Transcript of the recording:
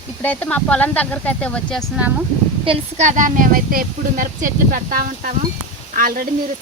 ఇప్పుడైతే మా పొలం దగ్గరకు అయితే వచ్చేస్తున్నాము. తెలుసు కదా, మేమైతే ఎప్పుడు మిరప చెట్లు పెడతా ఉంటాము. ఆల్రెడీ మీరు.